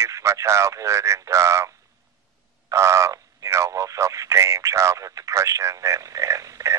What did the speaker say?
My childhood and, you know, low self-esteem, childhood depression, and